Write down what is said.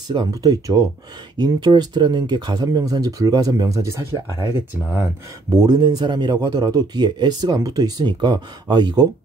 S가 안 붙어 있죠. interest라는 게 가산명사인지 불가산명사인지 사실 알아야겠지만 모르는 사람이라고 하더라도 뒤에 s가 안 붙어 있으니까 아, 이거?